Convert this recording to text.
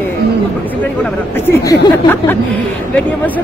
Porque siempre digo la verdad. Veníamos.